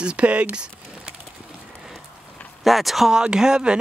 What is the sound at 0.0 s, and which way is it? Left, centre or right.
Speech, right.